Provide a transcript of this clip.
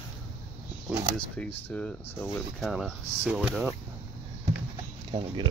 Glue this piece to it so it would kind of seal it up, kind of get it.